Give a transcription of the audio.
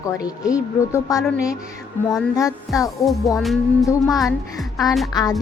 করে। এই ব্রত পালনে মান্ধাতা ও বর্ধমান আদি।